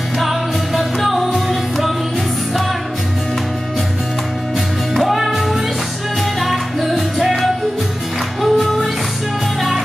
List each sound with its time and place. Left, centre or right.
0.2 s music: centre
4.9 s music: centre